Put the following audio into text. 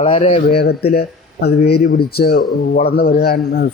വളരെ വേഗത്തിൽ അത് വേര് പിടിച്ച് വളർന്നു വരാൻ.